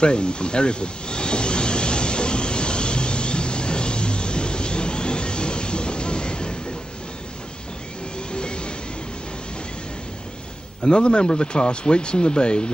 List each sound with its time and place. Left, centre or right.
0.0 s a sound: left
8.3 s train: left
10.8 s speech: left